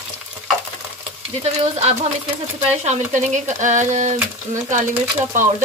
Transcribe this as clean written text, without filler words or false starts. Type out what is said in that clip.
जी तो व्यूअर्स, अब हम इसमें सबसे पहले शामिल करेंगे काली मिर्च का पाउडर।